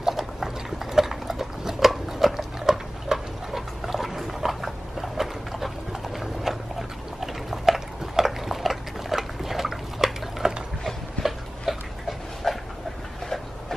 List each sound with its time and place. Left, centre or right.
0.1 s horse: centre
2.0 s pig: centre
2.7 s dog: centre
3.1 s pig: centre
7.2 s dog: centre
11.2 s dog: centre